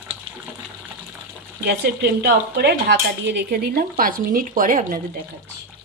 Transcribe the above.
গ্যাসের ফ্লেমটা অফ করে ঢাকা দিয়ে রেখে দিলাম। 5 মিনিট পরে আপনাদের দেখাচ্ছি।